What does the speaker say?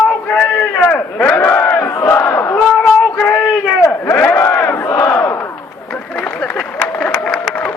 Україні! Героям слава! Слава Україні! Героям слава!